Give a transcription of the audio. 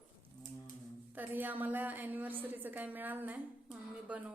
तरी आम्हाला ॲनिव्हर्सरीचं काय मिळालं नाही, म्हणून मी बनव.